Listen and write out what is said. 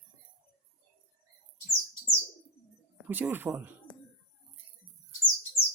প্রচুর ফল।